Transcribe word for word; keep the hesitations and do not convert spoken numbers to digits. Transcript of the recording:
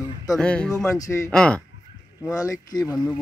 तर बुढो मान्छे अँ उहाँले के भन्नुभयो।